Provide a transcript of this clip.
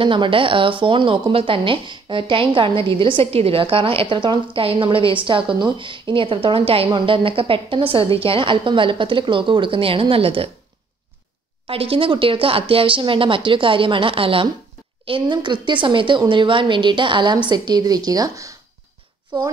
നമ്മുടെ ഫോൺ നോക്കുമ്പോൾ തന്നെ ടൈം കാണുന്ന രീതിയിൽ സെറ്റ് ചെയ്തിടുക. കാരണം എത്രത്തോളം ടൈം നമ്മൾ വേസ്റ്റ് ആക്കുന്നു, ഇനി എത്രത്തോളം ടൈമുണ്ട് എന്നൊക്കെ പെട്ടെന്ന് ശ്രദ്ധിക്കാൻ അല്പം വലുപ്പത്തിൽ ക്ലോക്ക് കൊടുക്കുന്നതാണ് നല്ലത്. പഠിക്കുന്ന കുട്ടികൾക്ക് അത്യാവശ്യം വേണ്ട മറ്റൊരു കാര്യമാണ് അലാം. എന്നും കൃത്യസമയത്ത് ഉണരുവാൻ വേണ്ടിയിട്ട് അലാം സെറ്റ് ചെയ്ത് വെക്കുക. ഫോൺ.